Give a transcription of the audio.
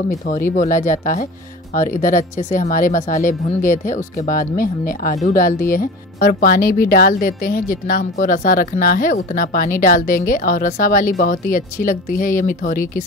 मिठौरी बोला जाता है। और इधर अच्छे से हमारे मसाले भुन गए थे। उसके बाद में हमने आलू डाल दिए हैं और पानी भी डाल देते हैं। जितना हमको रसा रखना है उतना पानी डाल देंगे। और रसा वाली बहुत ही अच्छी लगती है ये मिठौरी की।